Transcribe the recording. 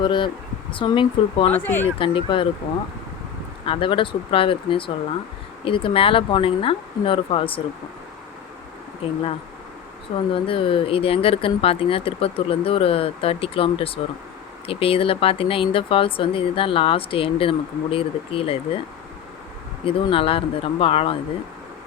ஒரு swimming pool போன feel கண்டிப்பாக இருக்கும். அதை விட சூப்பராகவே இருக்குன்னே சொல்லலாம். இதுக்கு மேலே போனீங்கன்னா இன்னொரு ஃபால்ஸ் இருக்கும். ஓகேங்களா? ஸோ வந்து இது எங்கே இருக்குதுன்னு பார்த்தீங்கன்னா திருப்பத்தூர்லேருந்து ஒரு 30 கிலோமீட்டர்ஸ் வரும். இப்போ இதில் பார்த்தீங்கன்னா இந்த ஃபால்ஸ் வந்து இதுதான் லாஸ்ட் எண்டு நமக்கு முடிகிறது கீழே. இதுவும் நல்லா இருந்தது, ரொம்ப ஆழம் இது.